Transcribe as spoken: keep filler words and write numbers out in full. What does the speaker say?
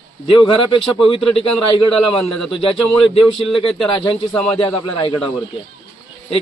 देवघरापेक्षा पवित्र ठिकाण रायगडाला मानलं जातो, ज्याच्यामुळे देव शिल्लक आहेत त्या राजांची समाधी आज आपल्या रायगडावरती आहे. एक.